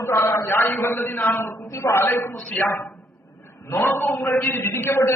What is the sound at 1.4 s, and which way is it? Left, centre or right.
Speech, left.